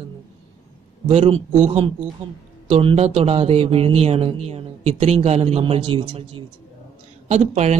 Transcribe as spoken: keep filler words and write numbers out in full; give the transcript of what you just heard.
വെറും ഊഹം തൊണ്ട തൊടാതെ വിഴുങ്ങിയാണ് ഇത്രയും കാലം നമ്മൾ ജീവിച്ചത്. അത് പഴ.